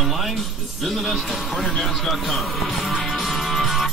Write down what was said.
Online, visit us at cornergas.com.